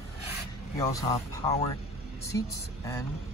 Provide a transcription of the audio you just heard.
You also have power seats and